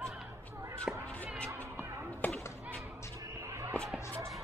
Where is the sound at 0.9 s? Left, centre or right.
Centre.